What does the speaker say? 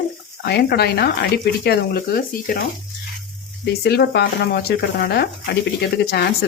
Iron கடாயினா அடி பிடிக்காது உங்களுக்கு சீக்கிரம். இப்படி சில்வர் பாத்திரம் நம்ம வச்சுருக்கிறதுனால அடி பிடிக்கிறதுக்கு சான்ஸ்.